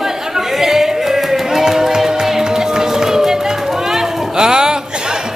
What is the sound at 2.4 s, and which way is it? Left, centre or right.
Run, right.